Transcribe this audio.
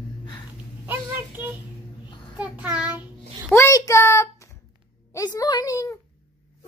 It's the tie. Wake up! It's morning.